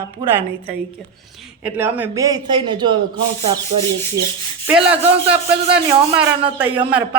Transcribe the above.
પૂરા નહીં થાય કે. એટલે અમે બે થઈને જો હવે ઘઉં સાફ કરીએ છીએ. પહેલાં ઘઉં સાફ કરતા હતા ને અમારા નહોતા, એ અમારા.